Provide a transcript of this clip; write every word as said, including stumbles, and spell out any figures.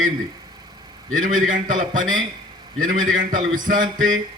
అయింది. ఎనిమిది గంటల పని, ఎనిమిది గంటల విశ్రాంతి.